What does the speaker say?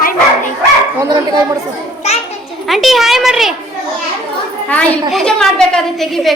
ಒಂದ್ ಗಂಟೆಗೆ ಹಾಯ್ ಮಾಡಿಸು. ಆಂಟಿ, ಹಾಯ್ ಮಾಡ್ರಿ. ಹಾ, ಇಲ್ಲಿ ಪೂಜೆ ಮಾಡ್ಬೇಕಾದ್ರೆ ತೆಗಿಬೇಕು.